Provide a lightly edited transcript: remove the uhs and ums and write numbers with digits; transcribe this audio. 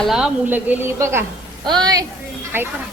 आला, मुलं गेली बघा. अय, ऐका.